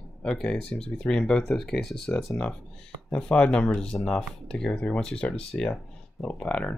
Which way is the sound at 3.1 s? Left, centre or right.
Centre.